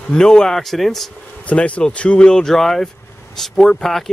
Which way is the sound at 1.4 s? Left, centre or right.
Left.